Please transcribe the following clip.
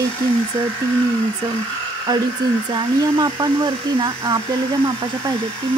1 inch, 3 inch, 2.5 inch आणि या मापांवरती ना आपल्याला ज्या मापाच्या पाहिजेत ती.